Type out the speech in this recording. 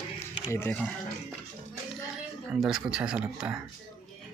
ये देखो अंदर से कुछ ऐसा लगता है।